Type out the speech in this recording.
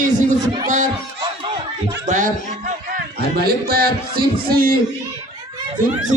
4 18 18 หมายเลข8 14 14